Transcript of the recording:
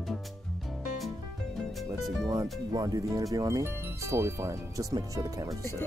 Let's see, you want to do the interview on me? It's totally fine. Just making sure the cameras are set.